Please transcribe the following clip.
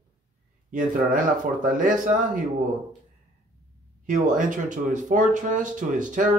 Y entrará en la fortaleza. He will enter into his fortress, to his territory.